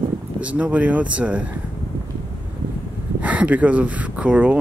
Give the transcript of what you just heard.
There's nobody outside because of Corona.